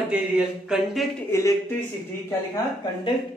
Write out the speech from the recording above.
Material conduct electricity, क्या लिखा? Conduct.